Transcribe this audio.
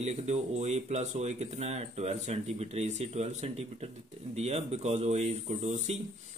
लिख दो। OA plus OA कितना है? 12 centimetre. AC 12 centimetre दिया because OA equal to OC।